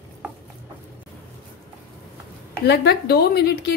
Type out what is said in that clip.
लगभग 2 मिनट के